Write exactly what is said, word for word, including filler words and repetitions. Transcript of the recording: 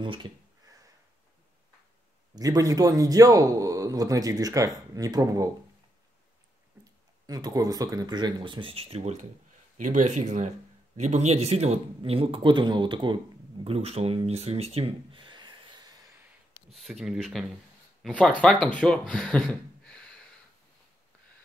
Либо никто не делал вот на этих движках, не пробовал. Ну, такое высокое напряжение, восемьдесят четыре вольта. Либо я фиг знает. Либо мне действительно вот какой-то у него вот такой глюк, что он несовместим с этими движками. Ну, факт фактом, все.